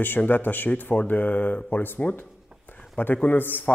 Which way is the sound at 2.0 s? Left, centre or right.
Left.